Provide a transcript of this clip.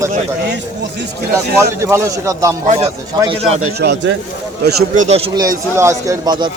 টাকা। যেটা কোয়ালিটি ভালো সেটার দাম ভালো আছে, 2700 2800 আছে। তো সুপ্রিয় দর্শক, এই ছিল আজকের বাজার।